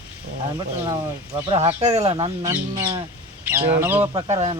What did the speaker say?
ಅದನ್ನ ಬಿಟ್ಟು ನಾವು ಗೊಬ್ಬರ ಹಾಕೋದಿಲ್ಲ. ನನ್ನ ನನ್ನ ಅನುಭವ ಪ್ರಕಾರ.